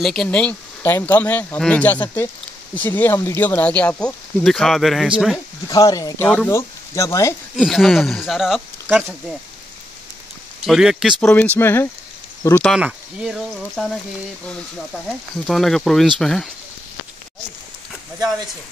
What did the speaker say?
लेकिन नहीं, टाइम कम है, हम नहीं जा सकते, इसीलिए हम वीडियो बना के आपको दिखा दे रहे हैं, इसमें दिखा रहे हैं कि आप लोग जब आए तो यहाँ का नज़ारा आप कर सकते हैं। और ये किस प्रोविंस में है? रुताना। ये रोताना के प्रोविंस में आता है। रुताना के प्रोविंस में है। मजा आवे छे।